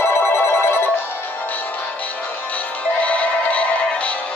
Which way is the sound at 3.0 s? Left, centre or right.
Left.